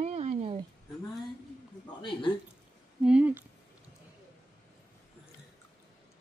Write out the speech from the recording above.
Anh ơi. Anai, tŏ anai nè.